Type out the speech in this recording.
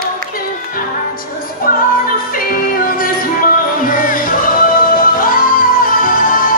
I just wanna feel this moment.